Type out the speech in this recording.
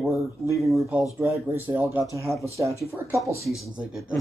Were leaving RuPaul's Drag Race, they all got to have a statue for a couple seasons. They did this.